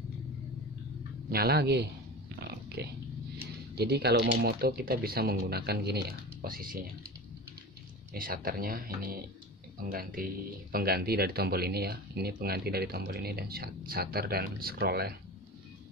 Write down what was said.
Nyala lagi. Oke. Jadi kalau mau moto kita bisa menggunakan gini ya posisinya. Ini shutternya, ini pengganti dari tombol ini ya. Ini pengganti dari tombol ini dan shutter dan scroll ya.